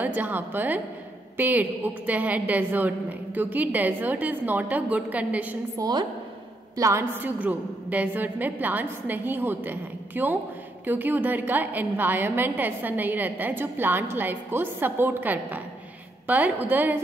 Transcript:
जहाँ पर पेड़ उगते हैं डेजर्ट में, क्योंकि desert is not a good condition for plants to grow. Desert में प्लांट्स नहीं होते हैं। क्यों? क्योंकि उधर का एनवायरनमेंट ऐसा नहीं रहता है जो प्लांट लाइफ को सपोर्ट कर पाए। पर उधर।